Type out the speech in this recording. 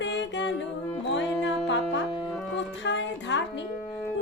গেল ময়না পাপা কোথায় ধানি।